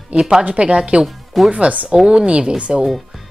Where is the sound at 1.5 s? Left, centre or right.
Right.